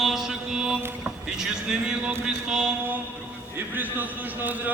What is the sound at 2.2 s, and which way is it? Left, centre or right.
Mantra, centre.